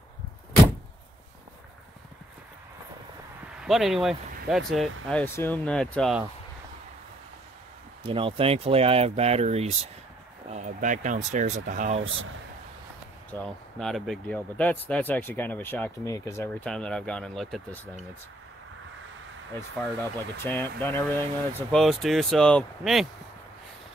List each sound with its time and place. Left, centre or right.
3.6 s speech: centre
8.0 s speech: right
13.3 s speech: centre
19.8 s speech: centre